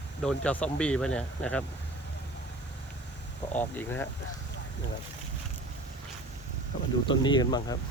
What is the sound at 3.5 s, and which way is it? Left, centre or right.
Speech, centre.